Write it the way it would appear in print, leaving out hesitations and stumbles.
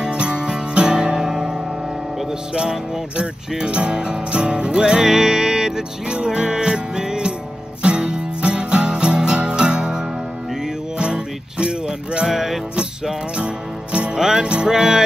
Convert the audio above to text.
Well, the song won't hurt you the way that you hurt me. Do you want me to unwrite the song, uncry?